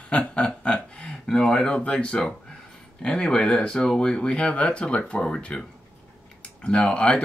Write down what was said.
No, I don't think so. Anyway, so we have that to look forward to. Now, I